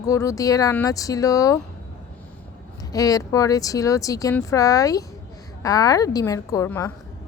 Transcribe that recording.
গরু দিয়ে রান্না ছিল, এরপরে ছিল চিকেন ফ্রাই আর ডিমের কোরমা।